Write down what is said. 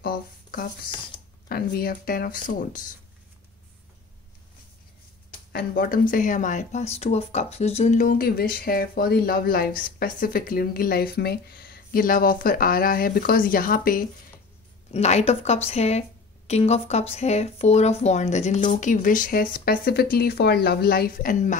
Of Cups and we have Ten of Swords and bottom से है हमारे पास two of cups. जिन लोगों की विश है for the love life specifically, उनकी लाइफ में ये लव ऑफर आ रहा है, because यहाँ पे night of cups है, king of cups है, four of wands है। जिन लोगों की विश है specifically for love life and